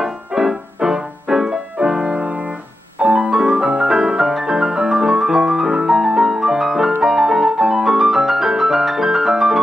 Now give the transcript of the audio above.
(no speech)